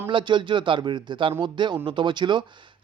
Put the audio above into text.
মামলা চলছিল তার বিরুদ্ধে। তার মধ্যে অন্যতম ছিল